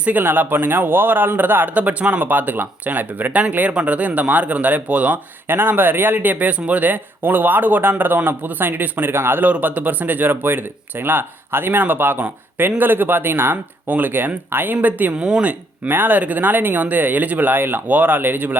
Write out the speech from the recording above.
Physical நல்லா பண்ணுங்கள். ஓவரால்ன்றதை அடுத்தபட்சமாக நம்ம பார்த்துக்கலாம், சரிங்களா? இப்போ ரிட்டன் கிளியர் பண்ணுறது இந்த மார்க் இருந்தாலே போதும். ஏன்னா நம்ம ரியாலிட்டியை பேசும்போது உங்களுக்கு வார்டு கோட்டான்றதை ஒன்று புதுசாக இன்ட்ரடியூஸ் பண்ணியிருக்காங்க. அதில் ஒரு 10% வேறு போயிடுது, சரிங்களா? அதையுமே நம்ம பார்க்கணும். பெண்களுக்கு பார்த்தீங்கன்னா உங்களுக்கு 53 மேலே இருக்குதுனாலே நீங்கள் வந்து எலிஜிபிள் ஆகிடலாம், ஓவரால் எலிஜிபிள்.